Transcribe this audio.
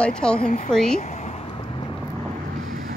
I tell him free.